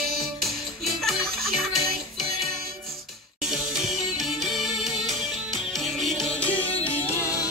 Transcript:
You put your right foot out.